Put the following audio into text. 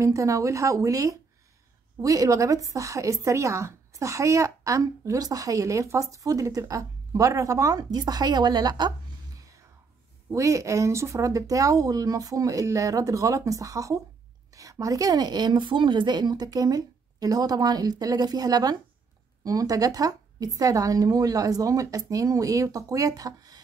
من تناولها وليه؟ والوجبات السريعة صحية أم غير صحية، اللي هي ال fast food اللي بتبقى بره طبعا، دي صحية ولا لأ؟ ونشوف الرد بتاعه والمفهوم الرد الغلط نصححه. بعد كده مفهوم الغذاء المتكامل، اللي هو طبعا التلاجة فيها لبن ومنتجاتها بتساعد على نمو العظام والأسنان وإيه وتقويتها.